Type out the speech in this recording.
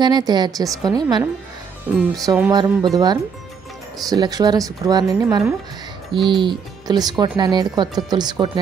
తయారు చేసుకొని మనం సోమవారం, బుధవారం, లక్షవారం, శుక్రవారం నుండి మనము ఈ తులసి కోటను అనేది, కొత్త తులసి కోటను.